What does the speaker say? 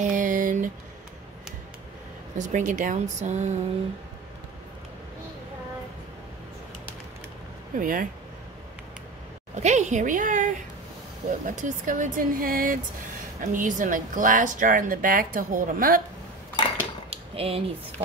And let's bring it down some. Here we are. Okay, here we are with my two skeleton heads. I'm using a glass jar in the back to hold them up. And he's